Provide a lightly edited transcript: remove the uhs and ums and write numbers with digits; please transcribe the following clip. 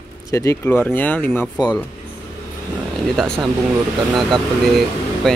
Jadi keluarnya 5 volt. Nah, ini tak sambung lur karena kabel.